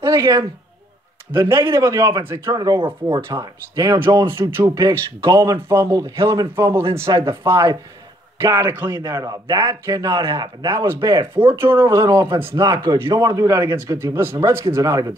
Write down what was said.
Then again, the negative on the offense, they turned it over 4 times. Daniel Jones threw 2 picks. Gallman fumbled. Hilliman fumbled inside the 5. Got to clean that up. That cannot happen. That was bad. 4 turnovers on offense, not good. You don't want to do that against a good team. Listen, the Redskins are not a good